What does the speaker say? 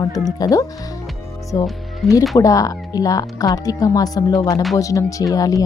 ఉంటుంది కదా. సో మీరు కూడా ఇలా కార్తీక మాసంలో వనభోజనం చేయాలి.